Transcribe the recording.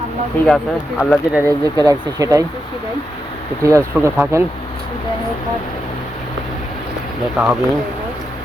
ঠিক আছে, আল্লাহ যেটা রেজেকে রাখছে সেটাই। তো ঠিক আছে, সঙ্গে থাকেন, দেখা হবে।